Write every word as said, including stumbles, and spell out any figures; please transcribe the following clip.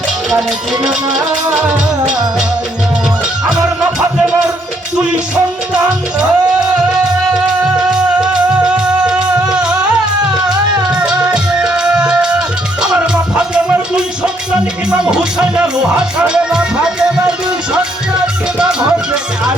তারে চিনো না। আমার মা ফাতেমার দুই সন্তান, আমার মা ফাতেমার দুই সন্তান ইমাম হুসাইন আর হাসান। মা ফাতেমার দুই সন্তান ইমাম হোসেন।